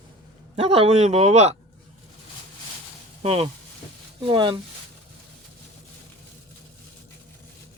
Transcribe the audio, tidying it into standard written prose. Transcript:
Natabo niyo bababa. Oh. Ano man?